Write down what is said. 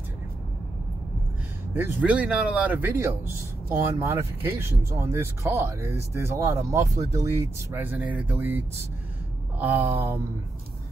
There's really not a lot of videos on modifications on this car. There's a lot of muffler deletes, resonator deletes.